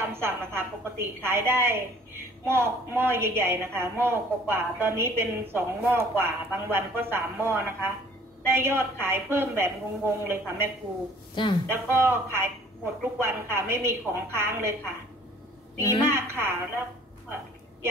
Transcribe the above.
ามสั่งนะคะ ปกติขายได้หม้อใหญ่ๆนะคะ หม้อกว่าๆตอนนี้เป็น2หม้อกว่า บางวันก็3หม้อนะคะ ได้ยอดขายเพิ่มแบบงงๆเลยค่ะแม่ครู จ้า แล้วก็ขายหมดทุกวันค่ะ ไม่มีของค้างเลยค่ะ ดีมากค่ะ แล้ว